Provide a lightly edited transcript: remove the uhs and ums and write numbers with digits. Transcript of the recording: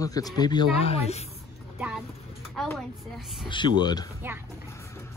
Look, it's Baby Alive. Dad, I want this. She would. Yeah.